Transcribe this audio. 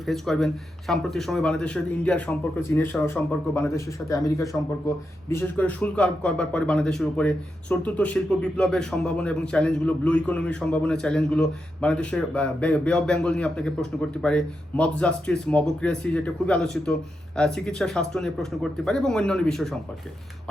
Face করবেন। সাম্প্রতিক সময় বাংলাদেশের ইন্ডিয়ার সম্পর্ক, চীনের সম্পর্ক, বাংলাদেশের সাথে আমেরিকার সম্পর্ক, বিশেষ করে শুল্ক আরোপ করবার পরে বাংলাদেশের উপরে চতুর্থ শিল্প বিপ্লবের সম্ভাবনা এবং চ্যালেঞ্জগুলো, ব্লু ইকোনমির সম্ভাবনা চ্যালেঞ্জগুলো, বাংলাদেশের বে অফ বেঙ্গল নিয়ে আপনাকে প্রশ্ন করতে পারে, mob justice, mobocracy যেটা খুবই আলোচিত, চিকিৎসা শাস্ত্র নিয়ে প্রশ্ন করতে পারে এবং অন্যান্য বিষয় সম্পর্কে।